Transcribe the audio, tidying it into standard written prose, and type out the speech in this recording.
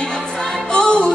Ooh.